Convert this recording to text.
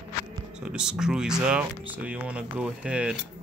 So the screw is out, so you want to go ahead.